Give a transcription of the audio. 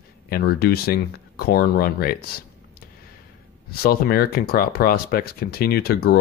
and reducing corn run rates. South American crop prospects continue to grow.